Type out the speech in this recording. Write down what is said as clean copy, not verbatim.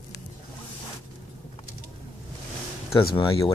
Because when I get what.